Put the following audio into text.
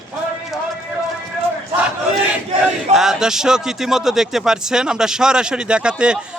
দর্শক ইতিমধ্যে দেখতে পাচ্ছেন, আমরা সরাসরি দেখাতে।